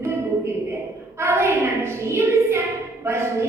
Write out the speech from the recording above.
Вибухівки, але й навчилися важливим.